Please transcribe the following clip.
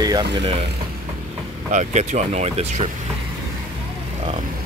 I'm gonna get to Hanoi this trip.